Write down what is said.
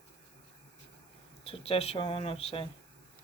Тут те, що воно це.